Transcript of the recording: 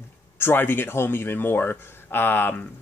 driving it home even more.